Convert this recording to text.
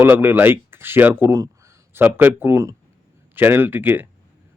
লাগলে like, share করুন, subscribe করুন চ্যানেলটিকে।